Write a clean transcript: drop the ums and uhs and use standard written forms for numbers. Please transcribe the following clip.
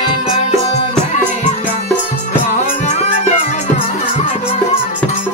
(no speech)